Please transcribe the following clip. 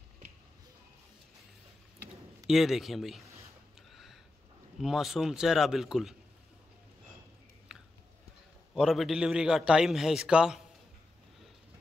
ये देखें भाई, मासूम चेहरा बिल्कुल। और अभी डिलीवरी का टाइम है इसका।